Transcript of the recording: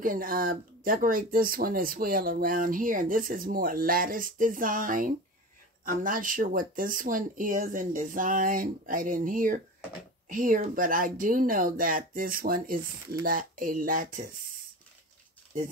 You can decorate this one as well around here. And this is more lattice design. I'm not sure what this one is in design right in here, but I do know that this one is a lattice.